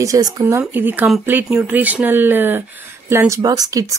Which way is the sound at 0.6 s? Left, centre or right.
Right.